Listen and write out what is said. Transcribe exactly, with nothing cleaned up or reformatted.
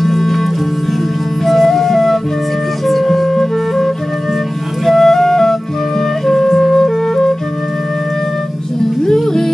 J'aimerais.